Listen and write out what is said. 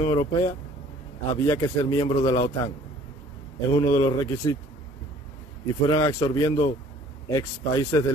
Europea había que ser miembro de la OTAN. Es uno de los requisitos. Y fueron absorbiendo ex países del